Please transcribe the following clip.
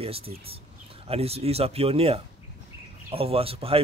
Estate, and he's a pioneer of super.